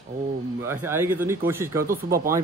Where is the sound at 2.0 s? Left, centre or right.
Right.